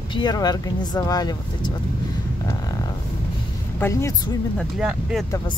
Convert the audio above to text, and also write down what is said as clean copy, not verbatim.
Первые организовали вот эти вот больницу именно для этого.